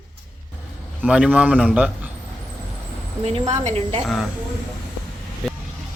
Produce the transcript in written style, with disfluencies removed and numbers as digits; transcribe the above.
മനുമാമനുണ്ട്. മനുമാമനുണ്ട്. ആ.